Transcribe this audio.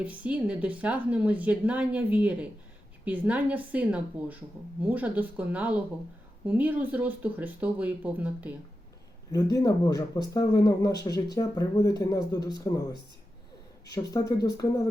Всі не досягнемо з'єднання віри й пізнання Сина Божого, мужа досконалого, у міру зросту Христової повноти. Людина Божа поставлена в наше життя приводити нас до досконалості. Щоб стати досконалим,